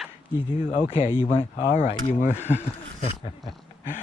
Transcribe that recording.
You do? Okay, you want, all right, you want.